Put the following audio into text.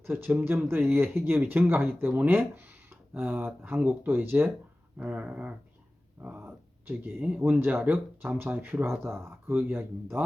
점점 더 이게 핵위협이 증가하기 때문에 한국도 이제 원자력 잠수함이 필요하다, 그 이야기입니다.